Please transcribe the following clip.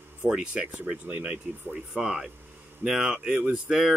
46, originally 1945. Now, it was there